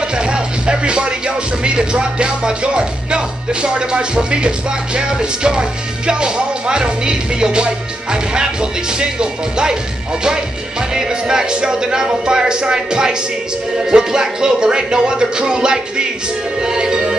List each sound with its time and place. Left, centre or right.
0.2 s music: right
11.0 s music: centre